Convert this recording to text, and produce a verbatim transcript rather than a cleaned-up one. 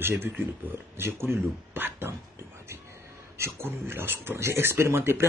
J'ai vécu le peur. J'ai connu le battant de ma vie. J'ai connu la souffrance. J'ai expérimenté.